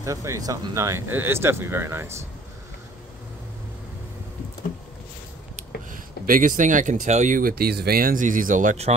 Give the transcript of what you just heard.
Definitely something nice. It's definitely very nice. Biggest thing I can tell you with these vans is these electronic.